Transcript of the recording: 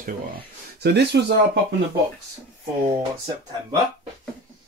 2R. So this was our Pop in the Box for September.